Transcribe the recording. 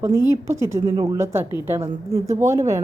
അപ്പോൾ നീ ഇപ്പോൾ ചിറ്റുന്നതിന്റെ ഉള്ളിൽ തട്ടിയിട്ടാണ് ഇതുപോലെ വേണം.